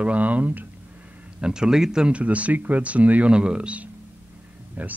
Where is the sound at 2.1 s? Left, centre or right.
Right.